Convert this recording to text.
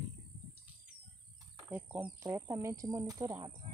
É completamente monitorado.